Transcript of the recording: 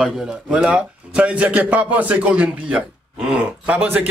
Wè la, sa vle di ke pa panse ke w jwenn piyay. Pa panse ke.